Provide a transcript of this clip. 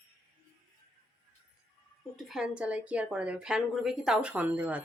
একটু ফ্যান চালাই, কি আর করা যাবে, ফ্যান ঘুরবে কি তাও সন্দেহ আছে।